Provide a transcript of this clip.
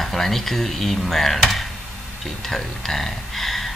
កន្លែងនេះគឺ email យើងត្រូវតែ